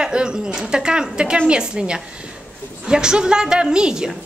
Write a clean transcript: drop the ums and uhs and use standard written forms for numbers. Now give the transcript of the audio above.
Таке мислення. Якщо влада вміє.